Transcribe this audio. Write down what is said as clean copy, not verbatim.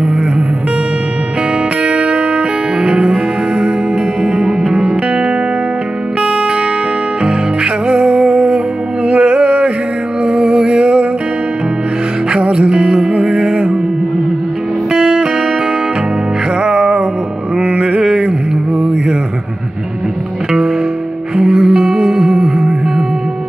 Hallelujah. Hallelujah. Hallelujah. Hallelujah.